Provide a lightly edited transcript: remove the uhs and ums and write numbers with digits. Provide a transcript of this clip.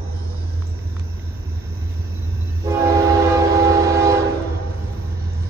(no speech)